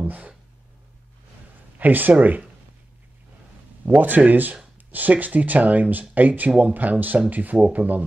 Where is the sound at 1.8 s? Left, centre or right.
Right.